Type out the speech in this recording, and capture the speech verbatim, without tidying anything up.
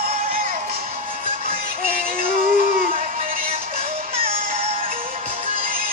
For breaking your heart, but it don't matter.